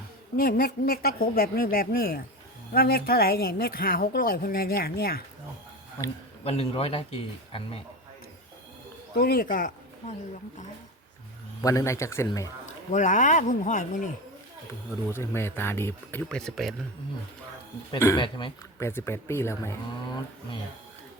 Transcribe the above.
นี่เม็ดตะโขบแบบนี้แบบนี้ ว่าเม็ดเท่าไหร่เนี่ยเม็ด500-600คนเนี่ย วัน100ได้กี่อันแม่ ตัวนี้ก็ห้อยหลวงตา วันหนึ่งได้จากเส้นแม่ เวลาพุ่งห้อยมือนี่ มาดูสิแม่ตาดีอายุ88นะ 88ใช่ไหม 88 ปีแล้วแม่ อ๋อแม่